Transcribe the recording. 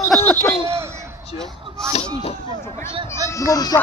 Numărul